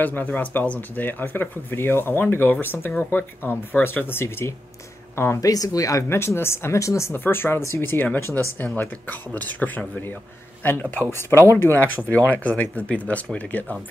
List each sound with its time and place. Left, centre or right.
0.0 s speech: left
5.4 s speech: left
6.0 s speech: left